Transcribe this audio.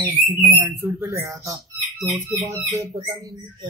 फिर मैंने hand feed पे ले आया था। तो उसके बाद पता नहीं।